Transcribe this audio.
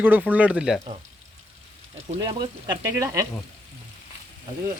കൂടെ ഫുള്ള് എടുത്തില്ലേ? ഫുള്ള് നമുക്ക് കറക്റ്റായിട്ട് ഇടാം. അത്.